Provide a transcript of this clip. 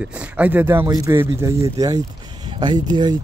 Ajde da damo i bebi da jede, ajde, ajde, ajde.